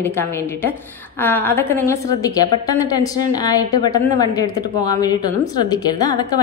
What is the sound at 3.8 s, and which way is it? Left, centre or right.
A woman's voice, centre.